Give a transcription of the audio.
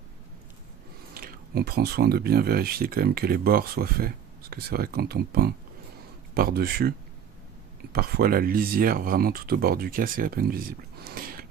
On prend soin de bien vérifier quand même que les bords soient faits, parce que c'est vrai que quand on peint par-dessus, parfois la lisière vraiment tout au bord du casque est à peine visible.